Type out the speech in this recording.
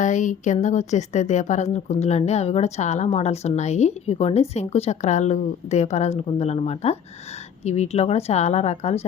ఈ కిందకు వచ్చేస్తే దీపారాధన కుందులు అండి. అవి కూడా చాలా మోడల్స్ ఉన్నాయి. ఇవిగోండి శంకు చక్రాలు దీపారాధన కుందులు అనమాట. ఈ వీటిలో కూడా చాలా రకాలు.